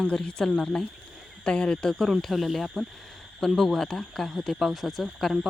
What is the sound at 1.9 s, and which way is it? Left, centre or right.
Speech, centre.